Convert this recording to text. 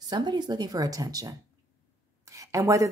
Somebody's looking for attention. And whether